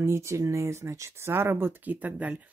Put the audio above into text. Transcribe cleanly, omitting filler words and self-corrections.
Дополнительные, значит, заработки и так далее.